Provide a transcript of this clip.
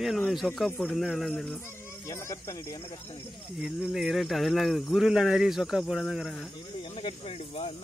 கொஞ்சம் சொக்கா போட்டுருந்தா நல்லா இருந்திருக்கும். என்ன கட் பண்ணிடு, என்ன கட் பண்ணிடு. இல்லை இல்லை, இரட்டு அதெல்லாம் குருல நிறைய சொக்கா போட தாங்கிறாங்க. இல்லை, என்ன கட் பண்ணிடுப்பா.